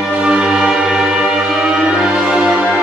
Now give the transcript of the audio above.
(no speech)